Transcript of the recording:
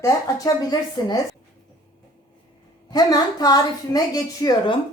De açabilirsiniz. Hemen tarifime geçiyorum.